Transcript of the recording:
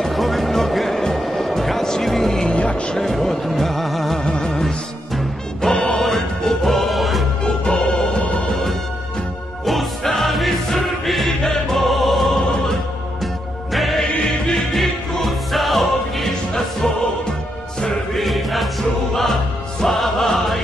Njihove mnoge gazili jače od nas. U boj, u boj, u boj, ustani Srbine moj, ne idi nikud sa ognjišta svog, Srbina čuva slava.